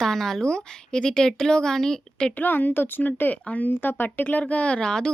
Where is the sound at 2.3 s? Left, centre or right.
Left.